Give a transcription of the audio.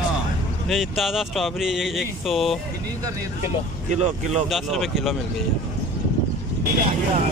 नहीं, ताज़ा strawberry 100 kilo. 10 रुपये किलो मिल गई है।